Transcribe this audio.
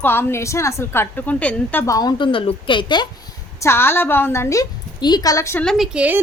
Combination అసలు కట్టుకుంటే ఎంత బాగుంటుందో, లుక్ అయితే చాలా బాగుందండి. ఈ కలెక్షన్లో మీకు ఏది